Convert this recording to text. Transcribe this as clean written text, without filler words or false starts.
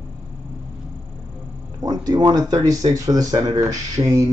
21 of 36 for the Senators, Shane.